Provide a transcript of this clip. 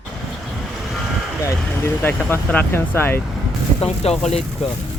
Guys, nandito tayo sa construction site. Itong chocolate ko.